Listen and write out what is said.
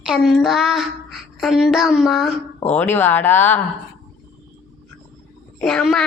എന്താ എന്താ അമ്മ? ഓടി വാടാ. ഞാൻ.